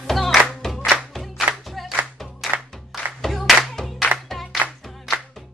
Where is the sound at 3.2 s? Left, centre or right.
Centre.